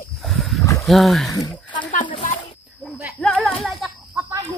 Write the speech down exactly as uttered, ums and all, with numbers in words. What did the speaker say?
Rồi. Tăng tăng. Lợ lợ lợ.